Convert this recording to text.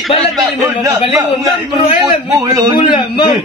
Balag na mo mapagalingon, ma'am. Pero ay lang, bula, ma'am.